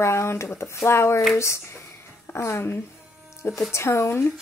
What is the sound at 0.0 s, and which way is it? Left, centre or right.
Speech, left.